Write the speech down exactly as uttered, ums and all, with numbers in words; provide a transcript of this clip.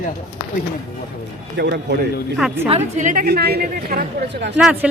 ওরা ঘরে। আচ্ছা। ছেলেটাকে না এনে দিয়ে খারাপ করেছো। না, ছেলে।